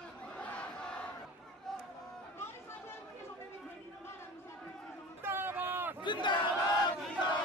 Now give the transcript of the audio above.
जिंदाबाद जिंदाबाद।